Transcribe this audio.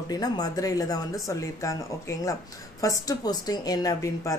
அப்படின்னா மதுரையில் தான் வந்து சொல்லியிருக்காங்க. ஓகேங்களா? ஃபஸ்ட்டு போஸ்டிங் என்ன அப்படின்னு பாருங்க.